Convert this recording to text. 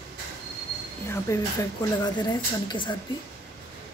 यहाँ पे भी फेविकोल लगा दे रहे हैं सन के साथ भी।